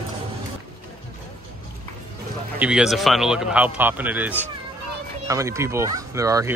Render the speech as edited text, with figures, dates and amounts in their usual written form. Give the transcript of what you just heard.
Give you guys a final look of how poppin' it is, how many people there are here.